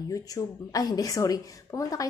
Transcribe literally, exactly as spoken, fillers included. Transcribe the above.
YouTube. Ay, hindi, sorry. Pumunta kayo